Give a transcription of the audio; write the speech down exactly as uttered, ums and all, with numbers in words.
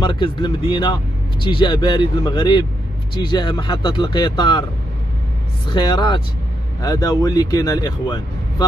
مركز المدينة، في اتجاه بارد المغرب، في اتجاه محطة القطار الصخيرات. هذا هو اللي كاين الاخوان.